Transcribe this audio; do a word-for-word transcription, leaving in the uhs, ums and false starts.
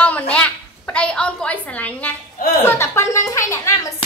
ម្នាក់ប្តីអូនគួរឲ្យស្រឡាញ់ណាស់ ធ្វើតែប៉ុណ្្នឹងហើយអ្នកណាមិន។